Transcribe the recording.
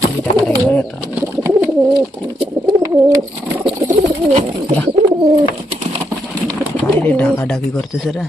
ডাকাডাকি করে এত। যা। আরে ডাকাডাকি করতেছে রে।